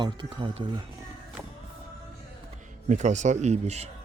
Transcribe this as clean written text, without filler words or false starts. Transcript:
Artı KDV. Mikasa i1.